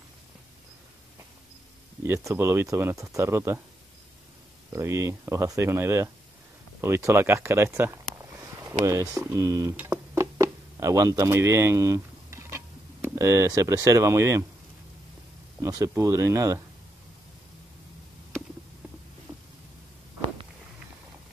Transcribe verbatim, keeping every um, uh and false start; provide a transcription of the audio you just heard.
Y esto por lo visto, bueno, esta está rota. Por aquí os hacéis una idea. Por lo visto la cáscara esta, pues mmm, aguanta muy bien, eh, se preserva muy bien, no se pudre ni nada.